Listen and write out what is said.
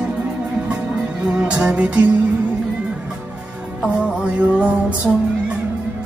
Tell me, dear, are you lonesome?